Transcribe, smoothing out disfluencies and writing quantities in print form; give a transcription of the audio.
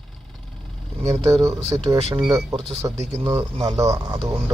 ഇങ്ങനത്തെ ഒരു സിറ്റുവേഷനിൽ കുറച്ച് ശ്രദ്ധിക്കുന്നത് നല്ലതാണ്. അതുകൊണ്ട്.